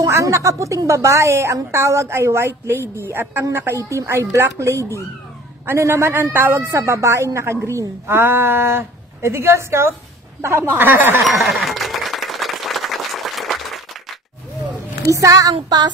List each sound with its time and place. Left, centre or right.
0.0 s a woman's voice: right
11.2 s applause: centre
15.0 s child singing: right